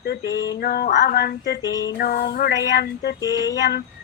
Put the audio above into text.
ते नो अवन्तु ते नो मृडयन्तु तेयं।